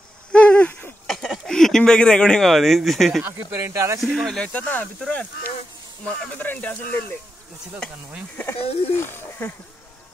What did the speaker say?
Imbek recording ode. Aki pere interest hoile hoito na bidire. Ma bidire interest lele. Silo kan noi.